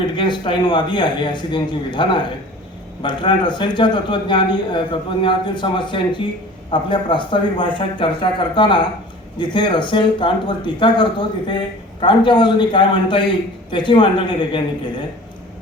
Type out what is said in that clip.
विटगेन्स्टाईनवादी आहे अशी त्यांची विधानं आहेत. बर्ट्रँड रसेलच्या तत्त्वज्ञानातील समस्यांची आपल्या प्रास्ताविक भाषेत चर्चा करताना जिथे रसेल कांटवर टीका करतो, तिथे कांटच्या बाजूने काय म्हणता येईल त्याची मांडणी रेग्यांनी केली आहे.